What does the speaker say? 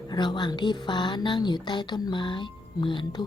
ระหว่างที่ฟ้านั่งอยู่ใต้ต้นไม้เหมือนทุก